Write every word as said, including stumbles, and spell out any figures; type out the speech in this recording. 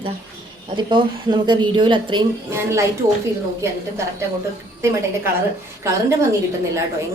അതിപ്പോൾ നമുക്ക് വീഡിയോയിൽ അത്രയും ഞാൻ ലൈറ്റ് ഓഫ് ചെയ്ത് നോക്കി, എന്നിട്ടും കറക്റ്റ് അങ്ങോട്ട് കൃത്യമായിട്ട് അതിന്റെ കളർ കളറിന്റെ ഭംഗി കിട്ടുന്നില്ല കേട്ടോ.